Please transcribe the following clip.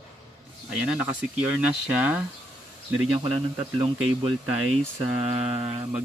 Ayan na, nakasecure na siya. Nilagyan ko lang ng tatlong cable tie sa.